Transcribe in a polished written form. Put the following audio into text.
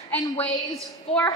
And weighs